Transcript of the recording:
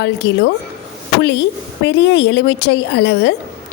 1/4 kilo, புளி பெரிய எலுமிச்சை அளவு.